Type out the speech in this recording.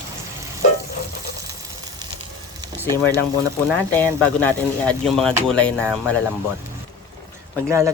Simmer lang muna po natin bago natin i-add yung mga gulay na malalambot. Maglalagay